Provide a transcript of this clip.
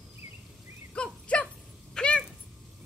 Go, jump! Here!